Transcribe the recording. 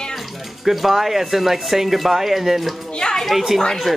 Goodbye, as in like saying goodbye, and then 1800.